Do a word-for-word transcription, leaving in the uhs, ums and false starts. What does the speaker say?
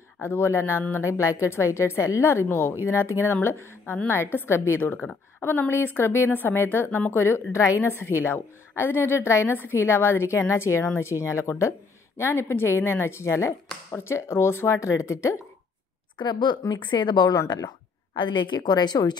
അതുപോലെ തന്നെ ആണെന്നുണ്ടെങ്കിൽ black heads, white heads എല്ലാം റിമൂവ് ആവും. ഇതിനകത്ത് ഇങ്ങനെ നമ്മൾ നന്നായിട്ട് സ്ക്രബ് ചെയ്ത് കൊടുക്കണം. അപ്പോൾ നമ്മൾ ഈ സ്ക്രബ് ചെയ്യുന്ന സമയത്ത് നമുക്കൊരു ഡ്രൈനെസ് ഫീൽ ആവും. അതിനൊരു ഡ്രൈനെസ് ഫീൽ ആവാതിരിക്കാൻ എന്നാ ചെയ്യണമെന്ന് വെച്ച് കഴിഞ്ഞാൽ കൊണ്ട് ഞാനിപ്പം ചെയ്യുന്നതെന്ന് വെച്ച് കഴിഞ്ഞാൽ കുറച്ച് റോസ് വാട്ടർ എടുത്തിട്ട് സ്ക്രബ് മിക്സ് ചെയ്ത ബൗളുണ്ടല്ലോ അതിലേക്ക് കുറേശ്ശെ ഒഴിച്ച്.